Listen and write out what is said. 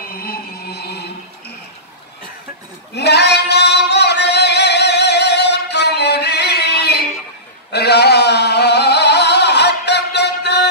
नैना मोरे तुमरी राह।